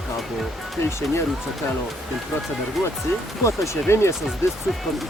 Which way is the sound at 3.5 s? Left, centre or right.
Left.